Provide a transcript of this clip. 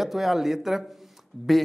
É a letra B.